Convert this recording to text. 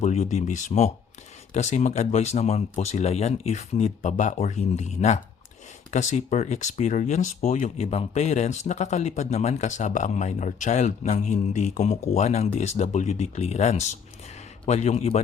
Mismo. Kasi mag-advise naman po sila yan if need pa ba or hindi na. Kasi per experience po, yung ibang parents nakakalipad naman kasama ang minor child nang hindi kumukuha ng DSWD clearance. While yung iba